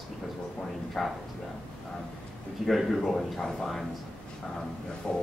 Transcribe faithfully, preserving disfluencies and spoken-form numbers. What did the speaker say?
because we're pointing traffic to them. Um, if you go to Google and you try to find um, you know, full